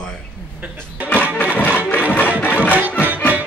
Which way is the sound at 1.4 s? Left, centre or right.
Left.